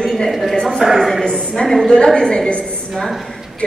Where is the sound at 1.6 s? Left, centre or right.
Centre.